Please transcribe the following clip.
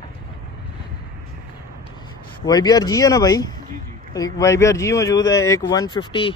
YBR G है ना भाई? जी। एक YBR G मौजूद है, एक 150।